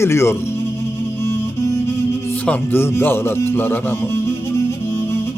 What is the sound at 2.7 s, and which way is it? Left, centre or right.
Speech, left.